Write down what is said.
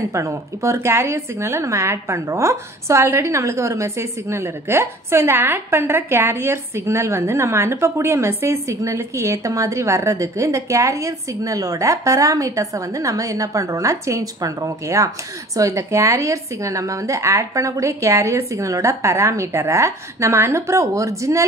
பண்ணுவோம். இப்போ ஒரு கேரியர் சிக்னலை நம்ம ஆட் பண்ணுறோம். ஸோ ஆல்ரெடி நம்மளுக்கு ஒரு மெசேஜ் சிக்னல் இருக்கு. ஸோ இந்த ஆட் பண்ணுற கேரியர் சிக்னல் வந்து நம்ம அனுப்பக்கூடிய மெசேஜ் சிக்னலுக்கு ஏற்ற மாதிரி வர்றதுக்கு இந்த கேரியர் சிக்னலோட பராமீட்டர்ஸை வந்து நம்ம என்ன பண்ணுறோம்னா சேஞ்ச் பண்ணுறோம். ஓகேயா? ஸோ இந்த கேரியர் சிக்னல் நம்ம வந்து ஆட் பண்ணக்கூடிய கேரியர் சிக்னலோட பராமீட்டரை நம்ம அனுப்புகிற ஒரிஜினல்